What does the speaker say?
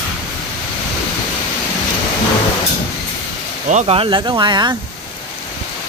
Ủa còn anh Lực ở ngoài hả?